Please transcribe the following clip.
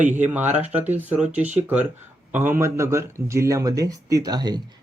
हे महाराष्ट्रातील सर्वोच्च शिखर अहमदनगर जिल्ह्यामध्ये स्थित आहे.